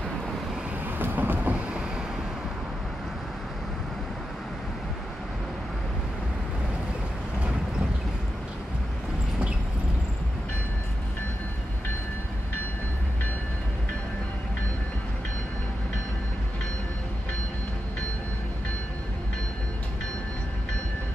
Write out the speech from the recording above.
(no speech)